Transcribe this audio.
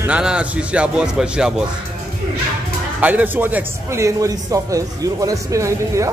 Nah, she a boss, but she a boss. I don't know if she want to explain what this stuff is. You don't want to explain anything here?